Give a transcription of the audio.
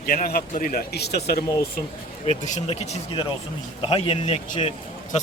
Genel hatlarıyla iç tasarımı olsun ve dışındaki çizgiler olsun daha yenilikçi.